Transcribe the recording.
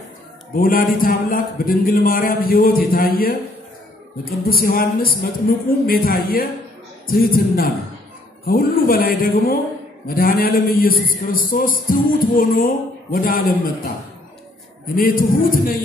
በወላዲተ አምላክ በድንግል ማርያም ሕይወት የታየ፣ በቅዱስ ዮሐንስ መጥምቁም የታየ ትሕትና ነው። ከሁሉ በላይ ደግሞ መድኃኔ ዓለም ኢየሱስ ክርስቶስ ትሑት ሆኖ ወደ ዓለም መጣ። እኔ ትሑት ነኝ።